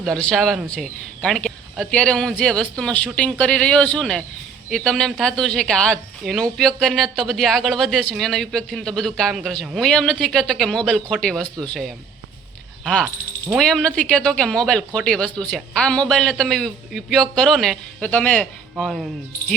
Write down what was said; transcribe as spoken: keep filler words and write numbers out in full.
દર્શાવવાનું છે, કારણ કે અત્યારે હું જે વસ્તુમાં શૂટિંગ કરી રહ્યો છું ને, એ તમને એમ થતું છે કે આ એનો ઉપયોગ કરીને જ તો બધી આગળ વધે છે ને એના ઉપયોગથી તો બધું કામ કરશે. હું એમ નથી કહેતો કે મોબાઈલ ખોટી વસ્તુ છે એમ. હા, હું એમ નથી કહેતો કે મોબાઈલ ખોટી વસ્તુ છે. આ મોબાઈલને તમે ઉપયોગ કરો ને તો તમે.